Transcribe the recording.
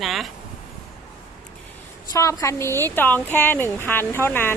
นะ ชอบคันนี้จองแค่ 1,000 เท่านั้น